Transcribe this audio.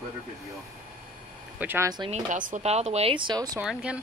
Better video. Which honestly means I'll slip out of the way so Soren can.